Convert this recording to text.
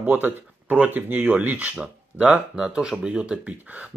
Работать против нее лично, да, на то, чтобы ее топить.